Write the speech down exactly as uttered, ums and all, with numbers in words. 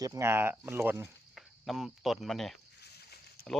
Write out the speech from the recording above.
ก็บงามันหล่น น้ำต้นมันนี่